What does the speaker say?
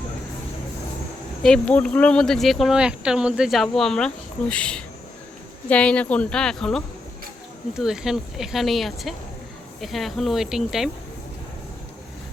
এই বোটগুলোর মধ্যে যে কোনো একটার মধ্যে যাব আমরা ক্রুজ, জানি না কোনটা এখনও, কিন্তু এখানেই আছে। এখানে এখনও ওয়েটিং টাইম।